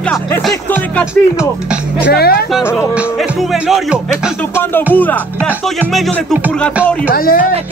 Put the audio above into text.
Es esto de casino. ¿Qué está pasando? Es tu velorio. Estoy tocando Buda. Ya estoy en medio de tu purgatorio. Dale.